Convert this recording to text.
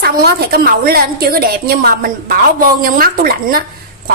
Xong á thì cái màu nó lên chưa có đẹp, nhưng mà mình bỏ vô ngăn mát tủ lạnh á.